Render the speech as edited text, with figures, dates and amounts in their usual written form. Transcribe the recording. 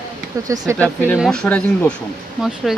হচ্ছে সেটাফিলের moisturising lotion. Moisturising.